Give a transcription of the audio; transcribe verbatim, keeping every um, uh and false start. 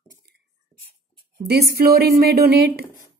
This fluorine may donate.